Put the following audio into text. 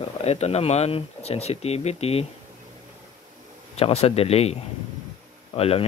Ito naman, sensitivity, tsaka sa delay. Alam niyo.